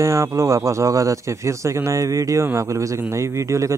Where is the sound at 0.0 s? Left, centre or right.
Right.